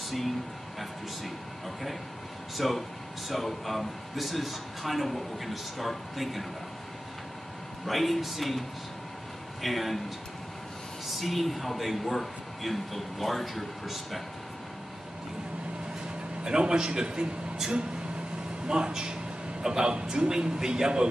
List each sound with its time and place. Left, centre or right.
2.5 s a man's voice: centre
7.8 s a man's voice: centre
11.1 s a man's voice: centre
16.4 s speech: right
18.7 s speech: right